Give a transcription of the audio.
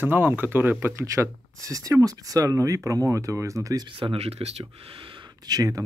Профессионалам, которые подключат систему специальную и промоют его изнутри специальной жидкостью в течение там.